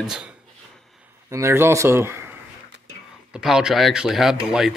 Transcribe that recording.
And there's also the pouch I actually have the lights.